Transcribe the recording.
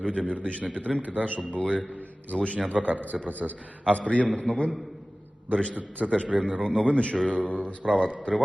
Людям юридичної підтримки, да, щоб були залучені адвокати в цей процес. А з приємних новин, до речі, це теж приємні новини, що справа триває.